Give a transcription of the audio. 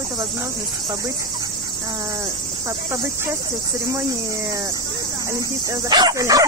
Возможность побыть частью церемонии закрытия.